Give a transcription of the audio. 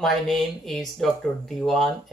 My name is Dr. Dewan.